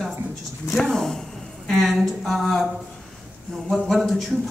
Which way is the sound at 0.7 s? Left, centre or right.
Centre.